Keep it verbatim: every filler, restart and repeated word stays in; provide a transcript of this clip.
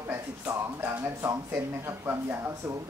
แปดสิบสอง ต่างกันสองเซนนะครับความยาวสูง